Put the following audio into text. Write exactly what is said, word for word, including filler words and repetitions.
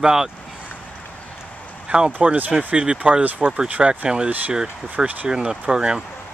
About how important it's been for you to be part of this Wartburg track family this year, your first year in the program.